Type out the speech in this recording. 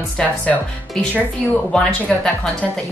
Stuff. So be sure if you want to check out that content that you